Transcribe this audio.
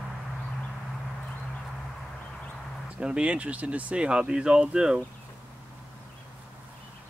It's going to be interesting to see how these all do.